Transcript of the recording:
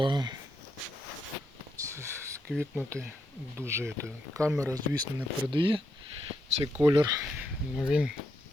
Квітнути дуже. Камера, звісно, не передає цей колір, але він.